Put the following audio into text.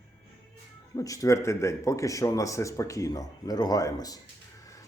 Ну, четвертий день. Поки що у нас все спокійно, не ругаємось.